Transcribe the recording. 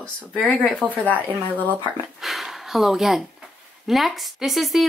So very grateful for that in my little apartment. Hello again. Next, this is the